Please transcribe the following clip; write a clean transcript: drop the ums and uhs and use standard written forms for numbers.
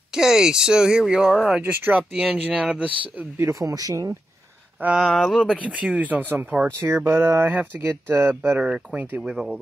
Okay, so here we are. I just dropped the engine out of this beautiful machine. A little bit confused on some parts here, but I have to get better acquainted with all